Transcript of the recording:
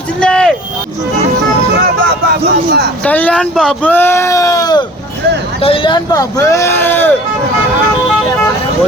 Kalyan Babu, Kalyan Babu.